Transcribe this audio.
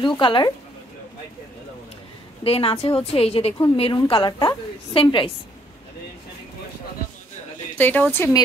Blue colour, দেন আছে হচ্ছে এই যে দেখুন মেরুন কালারটা, সেম প্রাইস। তো এটা হচ্ছে।